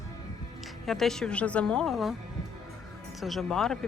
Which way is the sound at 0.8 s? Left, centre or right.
Centre.